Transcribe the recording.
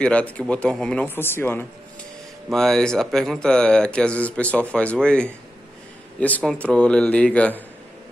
Pirata que o botão home não funciona. Mas a pergunta é que às vezes o pessoal faz: ué, esse controle liga?